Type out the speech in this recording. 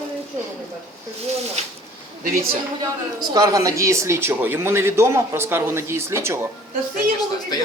Нічого не бачу, скажу вона. Дивіться, скарга на дії слідчого. Йому невідомо про скаргу на дії слідчого. Та все йому відомо.